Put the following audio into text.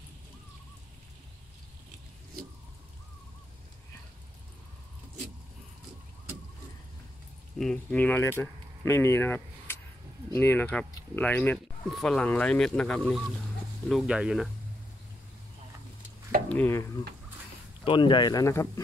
มีเมล็ดนะไม่มีนะครับ นี่นะครับไร้เม็ดฝรั่งไร้เม็ดนะครับนี่ ลูกใหญ่อยู่นะ นี่ ต้นใหญ่แล้วนะครับ